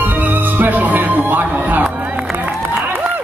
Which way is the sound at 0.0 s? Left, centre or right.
Right.